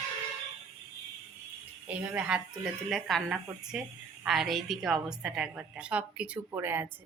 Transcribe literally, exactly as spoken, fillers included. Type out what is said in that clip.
এইভাবে হাত তুলে তুলে কান্না করছে। আর এইদিকে অবস্থাটা একবার দেখ, সব কিছু পড়ে আছে।